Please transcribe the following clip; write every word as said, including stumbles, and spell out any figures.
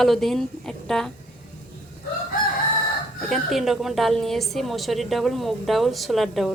আলু দিন একটা। এখানে তিন রকমের ডাল নিয়েছি, মসুরির ডাউল, মুগ ডাউল, ছোলার ডাউল।